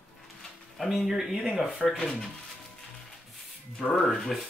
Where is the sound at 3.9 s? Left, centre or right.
Centre.